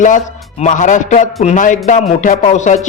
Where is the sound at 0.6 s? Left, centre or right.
Left.